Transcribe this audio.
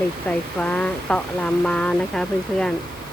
ลิตไฟฟ้าเกาะลามานะคะเพื่อนๆ